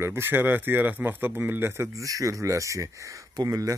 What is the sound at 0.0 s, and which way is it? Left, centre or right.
Speech, right.